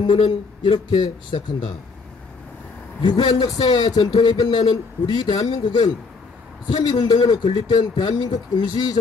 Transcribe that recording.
문은 이렇게 시작한다. 유구한 역사와 전통에 빛나는 우리 대한민국은 3.1운동으로 건립된 대한민국 임시정부.